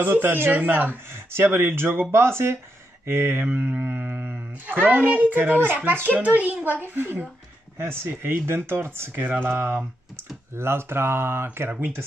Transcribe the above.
Tutte Sì, lo aggiornate, sia per il gioco base e Chrono, che era Realizzatore, l'espansione. Pacchetto lingua, che figo. Eh sì, e Hidden Thorns, che era l'altra, che era quinta.